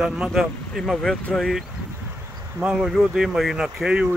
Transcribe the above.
Mada ima vetra i malo ljudi ima i na keju.